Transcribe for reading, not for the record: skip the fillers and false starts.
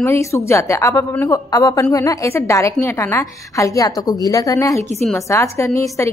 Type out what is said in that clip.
में ये सूख जाता है। अब अपन को है ना ऐसे डायरेक्ट नहीं हटाना है, हल्के हाथों को गीला करना है, हल्की सी मसाज करनी है इस तरीके।